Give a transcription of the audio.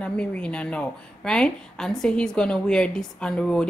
Mirina now, right? And say he's gonna wear this on the road.